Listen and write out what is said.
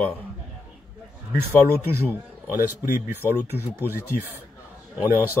Buffalo toujours, en esprit, Buffalo toujours positif. On est ensemble.